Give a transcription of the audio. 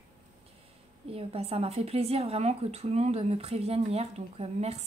Et ça m'a fait plaisir vraiment que tout le monde me prévienne hier, donc merci.